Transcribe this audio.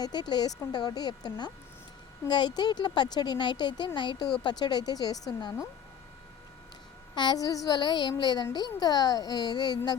అయితే ఇట్లా చేసుకుంటా కాబట్టి చెప్తున్నా. ఇంకా అయితే ఇట్లా పచ్చడి నైట్ పచ్చడి అయితే చేస్తున్నాను. యాజ్ యూజువల్గా ఏం లేదండి, ఇంకా ఏదో ఇందాక.